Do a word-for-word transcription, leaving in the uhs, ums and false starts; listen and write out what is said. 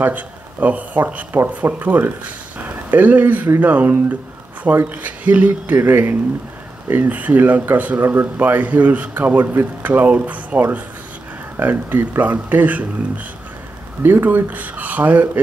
Such a hotspot for tourists. Ella is renowned for its hilly terrain in Sri Lanka, surrounded by hills covered with cloud forests and tea plantations. Due to its higher